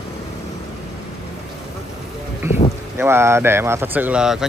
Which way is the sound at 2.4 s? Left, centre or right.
Left.